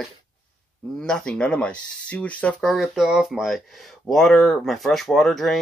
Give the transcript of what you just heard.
Nothing. None of my sewage stuff got ripped off. My water, my fresh water drain.